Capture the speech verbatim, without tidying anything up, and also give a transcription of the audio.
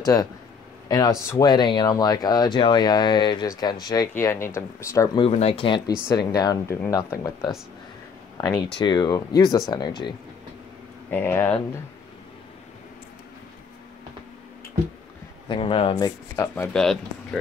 And I was sweating, and I'm like, oh, Joey, I'm just getting shaky. I need to start moving. I can't be sitting down and doing nothing with this. I need to use this energy. And I think I'm gonna make up my bed.